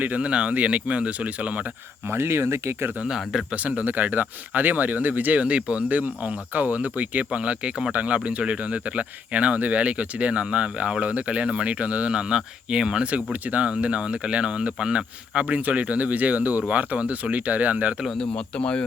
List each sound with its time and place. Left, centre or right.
0.0 s speech: right
2.0 s speech: right
3.5 s speech: right
5.4 s speech: right
18.2 s speech: left